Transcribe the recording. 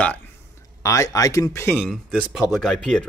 I can ping this public IP address.